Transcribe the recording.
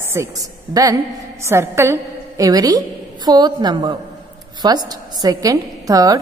6. Then circle every fourth number. First, second, third.